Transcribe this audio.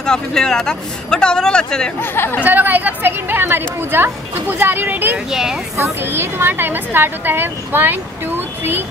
काफी फ्लेवर आता, but overall अच्छे थे। चलो गाइस, अब सेकंड पे है हमारी पूजा। तो Pooja, are you ready? Yes. Okay, ये तुम्हारा टाइमर स्टार्ट होता है 1 2 3।